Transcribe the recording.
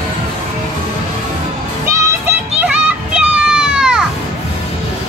成績発表。